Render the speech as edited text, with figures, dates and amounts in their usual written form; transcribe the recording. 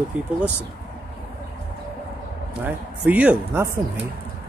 People listen. Right? For you, not for me.